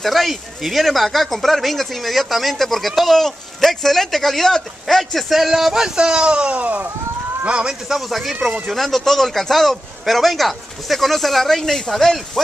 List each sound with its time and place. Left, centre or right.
0.0 s speech: centre; by 6.9 s right
7.4 s a man's voice: right
7.9 s speech: centre